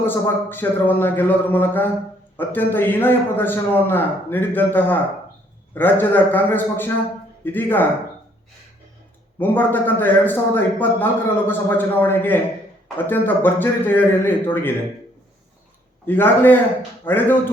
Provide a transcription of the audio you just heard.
ಲೋಕಸಭಾ ಕ್ಷೇತ್ರವನ್ನು ಗೆಲ್ಲೋದ್ರ ಮೂಲಕ ಅತ್ಯಂತ ಹೀನಾಯ ಪ್ರದರ್ಶನವನ್ನು ನೀಡಿದ್ದಂತಹ ರಾಜ್ಯದ ಕಾಂಗ್ರೆಸ್ ಪಕ್ಷ ಇದೀಗ ಮುಂಬರ್ತಕ್ಕಂಥ 2024ರ ಲೋಕಸಭಾ ಚುನಾವಣೆಗೆ ಅತ್ಯಂತ ಭರ್ಜರಿ ತಯಾರಿಯಲ್ಲಿ ತೊಡಗಿದೆ. ಈಗಾಗಲೇ ಅಳೆದು.